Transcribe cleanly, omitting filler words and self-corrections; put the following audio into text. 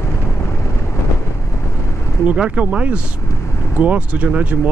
O lugar que eu mais gosto de andar de moto.